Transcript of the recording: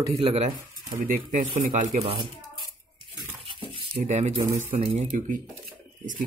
ठीक लग रहा है। अभी देखते हैं इसको निकाल के बाहर, ये डैमेज वैमेज तो नहीं है क्योंकि इसकी।